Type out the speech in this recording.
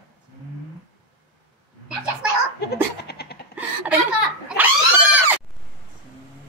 That's just little.